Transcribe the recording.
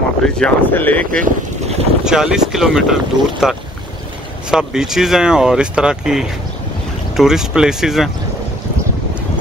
Bridge यहाँ से लेके 40 किलोमीटर दूर तक सब बीचेस हैं और इस तरह की टूरिस्ट प्लेसेस हैं।